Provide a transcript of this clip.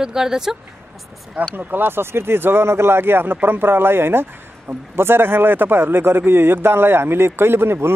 गर्दछु। आफ्नो कला संस्कृति जोगाउनको लागि, आफ्नो परम्परालाई हैन बचाइराख्नको लागि तपाईहरुले गरेको यो योगदानलाई हामीले कहिले पनि भुल्न।